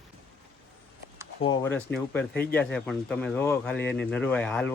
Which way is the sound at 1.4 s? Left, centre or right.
Centre.